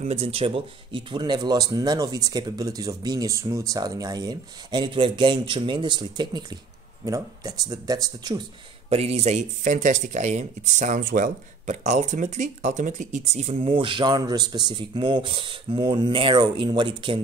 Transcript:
Mids and treble, it wouldn't have lost none of its capabilities of being a smooth sounding IEM, and it would have gained tremendously technically. You know, that's the truth. But it is a fantastic IEM. It sounds well, but ultimately, it's even more genre specific, more narrow in what it can